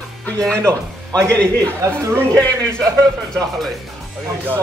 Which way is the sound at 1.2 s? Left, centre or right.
Left.